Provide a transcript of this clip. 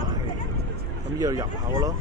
咁呢度入口咯。